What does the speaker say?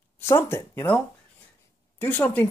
Something, you know? Do something.